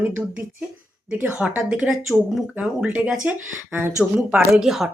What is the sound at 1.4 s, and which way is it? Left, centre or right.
Speech, centre.